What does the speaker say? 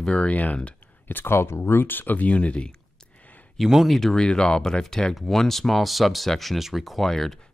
Very end. It's called Roots of Unity. You won't need to read it all, but I've tagged one small subsection as required.